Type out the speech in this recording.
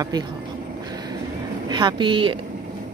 Happy.